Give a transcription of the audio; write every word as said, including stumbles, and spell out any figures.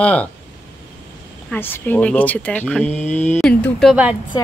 আসবেই না কিছু তো এখন। দুটো বাজছে।